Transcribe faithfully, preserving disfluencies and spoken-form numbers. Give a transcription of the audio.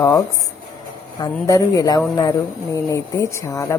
Vlogs. అందరూ ఎలా ఉన్నారు? నేనైతే చాలా.